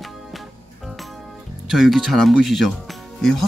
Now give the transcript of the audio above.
자, 여기 잘 안 보이시죠? 이